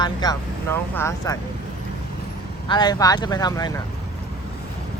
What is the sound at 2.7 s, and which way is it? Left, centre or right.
Speech, centre.